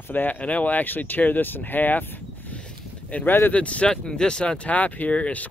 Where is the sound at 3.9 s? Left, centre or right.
Centre.